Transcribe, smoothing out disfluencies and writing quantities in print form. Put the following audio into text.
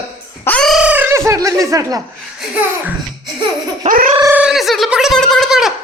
अरे निसटला, निसटला, अरे निसटला. पकडा, पकडा, पकडा, पकडा.